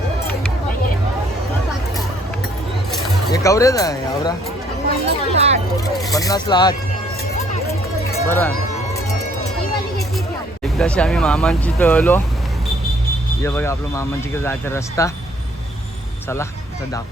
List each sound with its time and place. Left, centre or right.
3.3 s speech: centre
5.0 s a sound: centre
5.7 s vehicle: centre
6.1 s speech: centre
8.3 s speech: centre
10.6 s speech: centre
13.4 s speech: centre